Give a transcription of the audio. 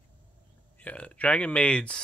Yeah, Dragonmaid's